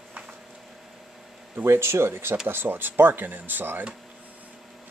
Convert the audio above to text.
The way it should, except I saw it sparking inside.